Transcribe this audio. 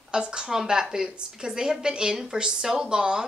of combat boots because they have been in for so long.